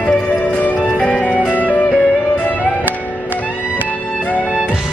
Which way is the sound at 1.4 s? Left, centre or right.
Left.